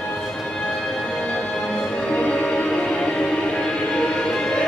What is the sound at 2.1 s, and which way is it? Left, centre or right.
Music, left.